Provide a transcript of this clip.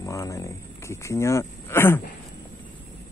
Mana ini giginya?